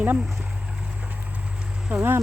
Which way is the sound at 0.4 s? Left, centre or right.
Right.